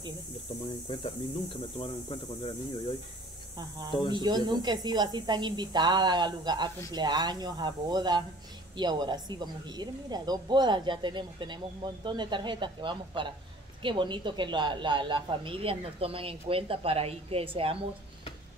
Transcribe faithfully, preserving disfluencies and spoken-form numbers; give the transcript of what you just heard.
Los toman en cuenta. A mí nunca me tomaron en cuenta cuando era niño y hoy. Ajá. Ni Todo en su tiempo. yo Nunca he sido así tan invitada a, lugar, a cumpleaños, a bodas. Y ahora sí vamos a ir, mira, dos bodas ya tenemos, tenemos un montón de tarjetas que vamos para. Qué bonito que la, la, las familias nos toman en cuenta para ir que seamos.